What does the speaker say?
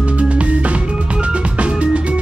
(no speech)